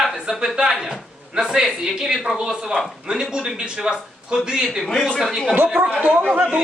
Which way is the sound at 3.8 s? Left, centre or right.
Centre.